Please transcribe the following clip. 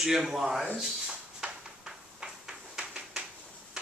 Jim lies.